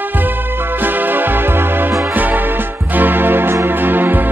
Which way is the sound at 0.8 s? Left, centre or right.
Right.